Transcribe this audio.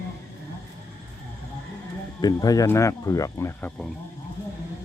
เป็นพญานาคเผือกนะครับผม